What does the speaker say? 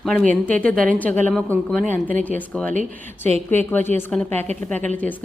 మనం ఎంతైతే ధరించగలమో కుంకుమని అంతనే చేసుకోవాలి. సో ఎక్కువ ఎక్కువ చేసుకుని ప్యాకెట్లు ప్యాకెట్లు చేసుకుని.